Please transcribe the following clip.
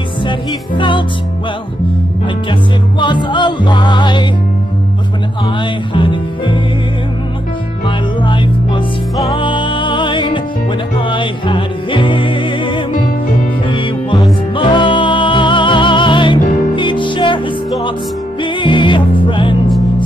Said he felt, well, I guess it was a lie. But when I had him, my life was fine. When I had him, he was mine. He'd share his thoughts, be a friend.